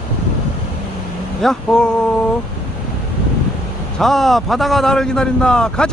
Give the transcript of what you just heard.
야호. 자, 바다가 나를 기다린다. 가자.